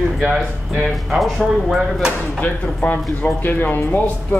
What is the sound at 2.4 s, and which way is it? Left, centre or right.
Speech, left.